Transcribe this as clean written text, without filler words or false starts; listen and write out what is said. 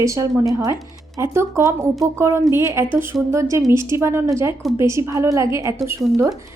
Special মনে হয়। এত কম উপকরণ দিয়ে এত সুন্দর যে মিষ্টি বানানো যায়, খুব বেশি ভালো লাগে এত সুন্দর।